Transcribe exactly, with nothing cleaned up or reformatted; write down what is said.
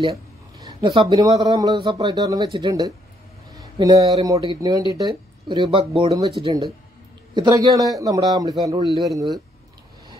പിന്നെ സബിന് മാത്രം നമ്മൾ സെപ്പറേറ്റ് ഒരെണ്ണം വെച്ചിട്ടുണ്ട്. പിന്നെ റിമോട്ട് കിറ്റിന് വേണ്ടിയിട്ട് ഒരു ബക്ക് ബോർഡും വെച്ചിട്ടുണ്ട്. ഇത്രയൊക്കെയാണ് നമ്മുടെ ആംപ്ലിഫയറിന്റെ ഉള്ളിൽ വരുന്നത്.